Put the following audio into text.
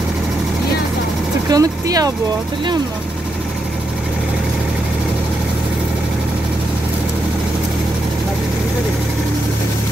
Niye azaldı? Tıkanıktı ya bu, hatırlıyor musun?